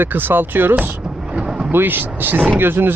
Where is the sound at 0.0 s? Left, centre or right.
Right.